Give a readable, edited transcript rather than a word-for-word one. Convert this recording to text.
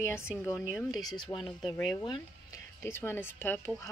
Syngonium, this is one of the rare one. This one is purple